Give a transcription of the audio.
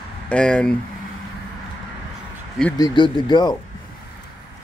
And you'd be good to go.